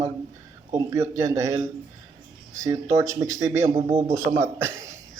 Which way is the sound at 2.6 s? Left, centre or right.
Centre.